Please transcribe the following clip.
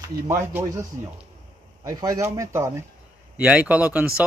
E mais dois assim, ó. Aí faz aumentar, né? E aí colocando só